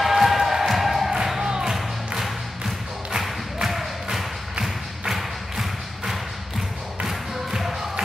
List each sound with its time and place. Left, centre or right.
0.0 s music: centre
1.4 s music: right
1.8 s music: centre
3.6 s a sound: centre
4.6 s thump: centre
7.1 s a sound: centre